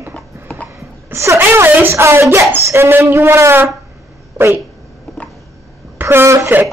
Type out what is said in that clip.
So anyways, yes, and then you wanna, wait, perfect.